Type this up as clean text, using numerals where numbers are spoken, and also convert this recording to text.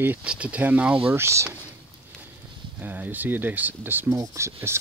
8 to 10 hours. You see the smoke is